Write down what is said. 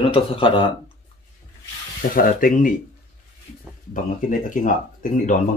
No ta thakhat a teng 2 bang a kinei, a kingah teng 2 dawn bang.